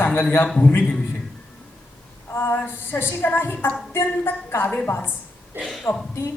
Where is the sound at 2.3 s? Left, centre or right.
Left.